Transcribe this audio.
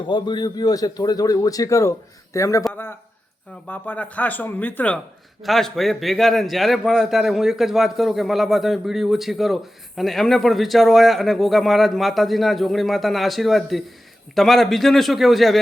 100 BDO પીવો છે, થોડી થોડી ઓછી કરો. તો એમને મારા બાપાના ખાસ આમ મિત્ર, ખાસ ભાઈ ભેગા રહીને જ્યારે પણ ત્યારે હું એક જ વાત કરું કે મલાબા, તમે બીડી ઓછી કરો. અને એમને પણ વિચારો આવ્યા અને ગોગા મહારાજ માતાજીના, જોગણી માતાના આશીર્વાદથી. તમારા બીજાને શું કહેવું છે?